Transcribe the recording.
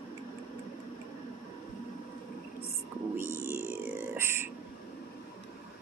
Squish.